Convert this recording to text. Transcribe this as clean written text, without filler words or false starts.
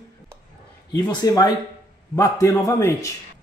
E você vai bater novamente.